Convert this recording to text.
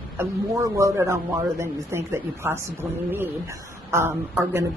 More loaded on water than you think that you possibly need, are going to